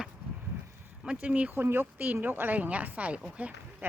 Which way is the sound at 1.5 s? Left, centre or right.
Right.